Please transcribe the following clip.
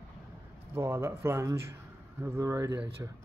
via that flange of the radiator.